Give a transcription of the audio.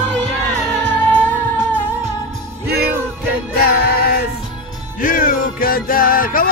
You can dance, you can dance. Come.